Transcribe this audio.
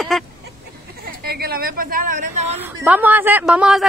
Es que la vez pasada la Brenda Vamos a hacer.